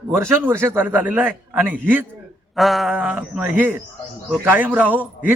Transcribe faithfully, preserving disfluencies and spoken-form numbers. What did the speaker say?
वर्षानुवर्ष चालत आलेलं आहे आणि हीच अ, हे कायम राहो ही.